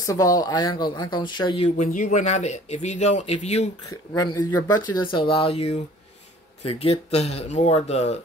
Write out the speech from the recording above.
First of all, I'm gonna show you when you run out of, if you run, your budget doesn't allow you to get the more of the